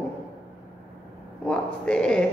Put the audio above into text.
What's this?